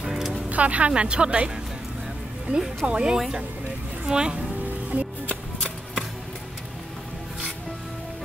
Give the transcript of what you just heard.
ថតហើយមិនឈុតអី នេះក្រោយ មួយ។